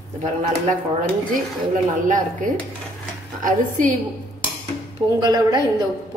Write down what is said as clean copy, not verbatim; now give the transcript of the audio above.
இது பாருங்க, நல்லா குழஞ்சி எவ்வளோ நல்லா இருக்குது. அரிசி பொங்கலை விட இந்த